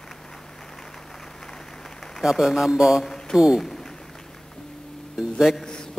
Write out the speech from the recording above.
Couple number 2, 6.